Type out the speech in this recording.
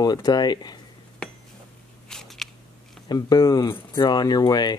Pull it tight, and boom, you're on your way.